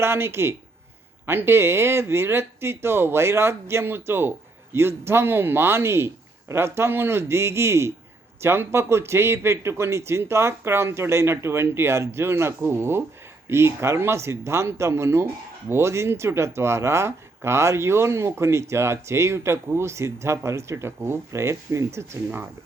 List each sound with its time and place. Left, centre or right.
0.0 s speech: right